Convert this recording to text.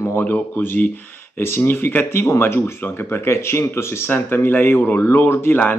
Modo così significativo, ma giusto, anche perché 160.000 euro lordi l'anno.